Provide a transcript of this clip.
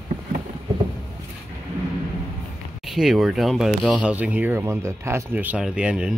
Okay, we're down by the bell housing here. I'm on the passenger side of the engine.